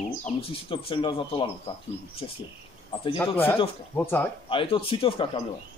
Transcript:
A musíš si to přendat za to lano. Tak, přesně. A teď je to citovka. Odsaď? A je to citovka, Kamile.